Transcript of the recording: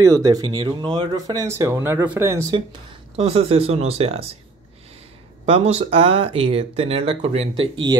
Definir un nodo de referencia o una referencia, entonces eso no se hace. Vamos a tener la corriente IXL.